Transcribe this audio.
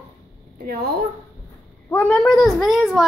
No. Remember those videos?